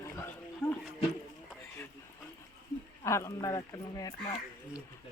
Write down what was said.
అలా ఉన్నారు అక్కడ.